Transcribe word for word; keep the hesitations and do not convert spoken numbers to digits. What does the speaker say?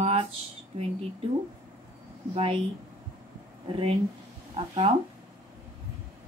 March twenty two by rent account.